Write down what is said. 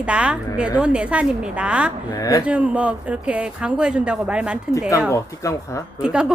네. 내돈 내산입니다. 네. 요즘 뭐 이렇게 광고해 준다고 말 많던데요. 뒷광고 하나? 뒷광고.